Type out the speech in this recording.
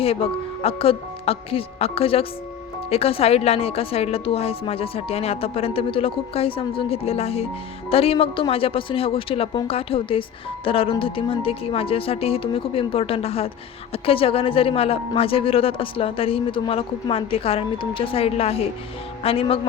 हे बघ, अख्खं जग एका साईडला आणि एका साईडला तू आहेस माझ्यासाठी आणि आतापर्यंत मी तुला खूप काही समजून घेतलेलं आहे, तरीही मग तू माझ्यापासून ह्या गोष्टी लपवून का ठेवतेस? तर अरुंधती म्हणते की माझ्यासाठीही तुम्ही खूप इम्पॉर्टंट आहात. अख्ख्या जगाने जरी मला माझ्या विरोधात असलं तरीही मी तुम्हाला खूप मानते, कारण मी तुमच्या साईडला आहे. आणि मग.